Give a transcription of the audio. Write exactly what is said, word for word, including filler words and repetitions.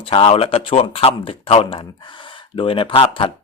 เช้าและก็ช่วงค่ำดึกเท่านั้น โดยในภาพถัด